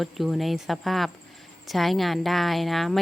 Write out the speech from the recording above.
ถอยู่ในสภาพใช้งานได้นะไม่